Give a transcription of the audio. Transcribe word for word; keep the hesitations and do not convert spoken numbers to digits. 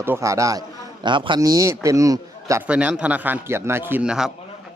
อโต้คาร์ได้นะครับ คันนี้เป็นจัดไฟแนนซ์ธนาคารเกียรตินาคินนะครับ